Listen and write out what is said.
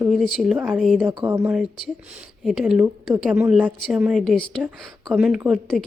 ছিল। আর এই দেখো আমার হচ্ছে এটা লুক। তো কেমন লাগছে আমার এই ড্রেসটা কমেন্ট করতে।